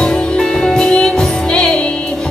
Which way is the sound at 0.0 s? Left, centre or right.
Centre.